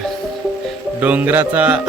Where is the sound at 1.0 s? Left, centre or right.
Right.